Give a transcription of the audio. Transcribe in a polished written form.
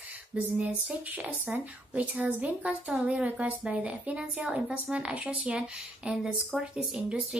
Business succession, which has been constantly requested by the Financial Investment Association and the securities industry.